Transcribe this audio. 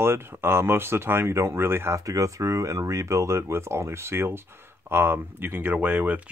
Most of the time you don't really have to go through and rebuild it with all new seals. You can get away with